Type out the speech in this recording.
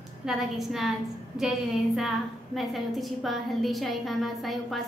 राधा कृष्णा, जय जिनेसा। मैं सरस्वती छिपा, हेल्दी शाही खाना, साई उपास।